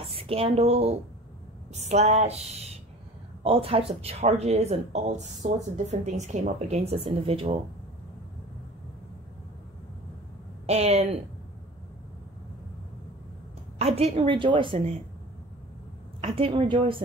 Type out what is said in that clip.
Scandal slash all types of charges and all sorts of different things came up against this individual. And I didn't rejoice in it. I didn't rejoice.